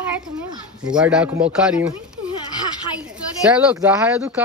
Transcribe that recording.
Vou guardar com o maior carinho. Cê é louco, dá a raia do carro.